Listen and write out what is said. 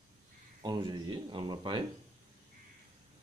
অনুযায়ী আমরা পাই।